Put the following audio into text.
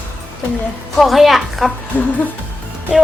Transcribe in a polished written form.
เป็นไง ขอขยะครับ